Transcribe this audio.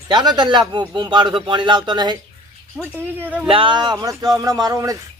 ક્યાં તને લા બૂમ પાડું છું, પાણી લાવતો નહીં. હું ટીવી જોતો. લા, હમણાં તો હમણાં મારો હમણાં.